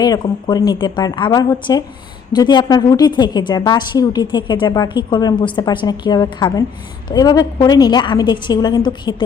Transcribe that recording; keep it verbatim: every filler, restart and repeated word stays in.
এরকম করে নিতে পারেন। আবার হচ্ছে যদি আপনার রুটি থেকে যায়, বাসি রুটি থেকে যায় বা কী করবেন বুঝতে পারছেন না কীভাবে খাবেন, তো এভাবে করে নিলে আমি দেখছি এগুলো কিন্তু খেতে।